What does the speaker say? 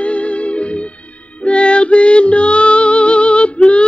There'll be no blue.